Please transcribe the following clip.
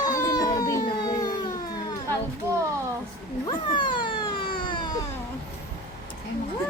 Kalbo. Wow!